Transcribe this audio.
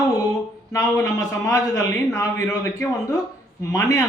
ನಾವು ನಮ್ಮ ಸಮಾಜದಲ್ಲಿ ನಾವಿರೋದಕ್ಕೆ ಒಂದು ಮನೆ.